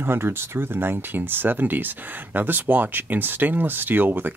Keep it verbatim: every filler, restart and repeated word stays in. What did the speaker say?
hundreds through the nineteen seventies. Now this watch in stainless steel with a